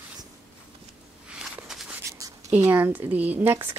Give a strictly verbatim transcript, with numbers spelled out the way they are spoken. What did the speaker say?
And the next